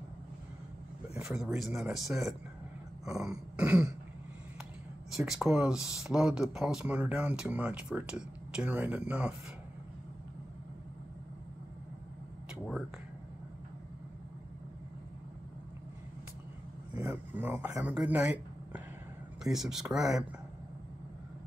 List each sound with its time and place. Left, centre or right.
1.1 s speech: centre
5.1 s speech: centre
16.9 s speech: centre